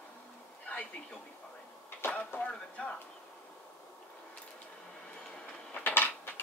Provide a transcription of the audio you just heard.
I think he'll be fine. How far to the top?